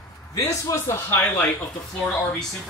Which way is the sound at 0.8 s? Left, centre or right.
Left.